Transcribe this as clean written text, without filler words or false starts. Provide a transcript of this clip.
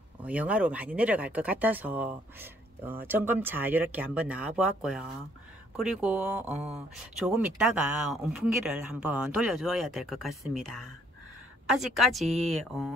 영하로 많이 내려갈 것 같아서 점검차 이렇게 한번 나와 보았고요. 그리고 조금 있다가 온풍기를 한번 돌려줘야 될 것 같습니다. 아직까지.